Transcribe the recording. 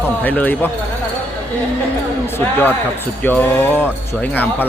ของไทยเลยปะ สุดยอดครับสุดยอด สวยงามพระ